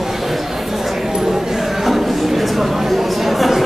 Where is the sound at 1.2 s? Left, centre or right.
Centre.